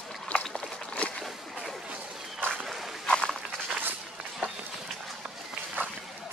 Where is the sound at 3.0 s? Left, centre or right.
Centre.